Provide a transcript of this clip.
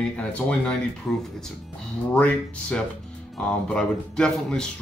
And it's only 90 proof. It's a great sip, but I would definitely